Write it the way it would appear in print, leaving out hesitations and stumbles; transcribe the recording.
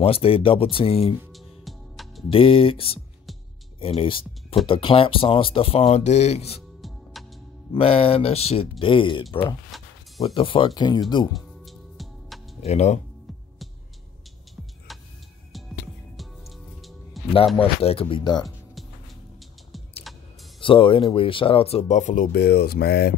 Once they double team Diggs and they put the clamps on Stephon Diggs, man, that shit dead, bro. What the fuck can you do? You know? Not much that could be done. So anyway, shout out to Buffalo Bills, man.